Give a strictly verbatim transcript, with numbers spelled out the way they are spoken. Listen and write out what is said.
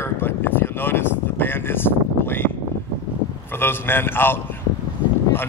But if you'll notice, the band is playing for those men out.